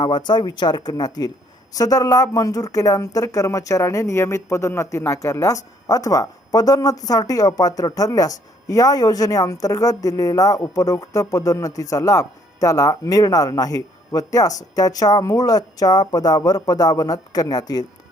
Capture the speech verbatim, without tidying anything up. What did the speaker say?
नावाचा विचार करण्यात येईल. सदर लाभ मंजूर केल्यानंतर कर्मचाऱ्याने नियमित पदोन्नती नाकारल्यास अथवा पदोन्नतीसाठी अपात्र ठरल्यास या योजनेअंतर्गत दिलेला उपरोक्त पदोन्नतीचा लाभ त्याला मिळणार नाही व त्यास त्याच्या मूळच्या पदावर पदावनत करण्यात येईल.